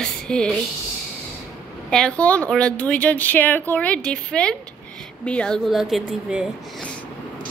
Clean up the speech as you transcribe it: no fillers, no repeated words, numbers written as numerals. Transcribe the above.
এখন ওরা দুইজন শেয়ার করে ডিফারেন্ট বিড়ালগুলোকে দিবে।